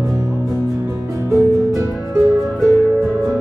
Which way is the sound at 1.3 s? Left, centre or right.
Right.